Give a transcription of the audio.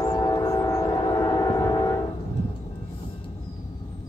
(no speech)